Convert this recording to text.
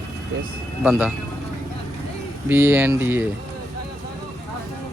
Banda, BANDA।